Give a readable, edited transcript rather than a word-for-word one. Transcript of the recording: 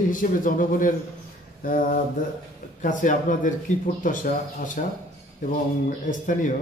হিসেবে জনগণের কাছে আপনাদের কি প্রত্যাশা, আশা এবং স্থানীয়?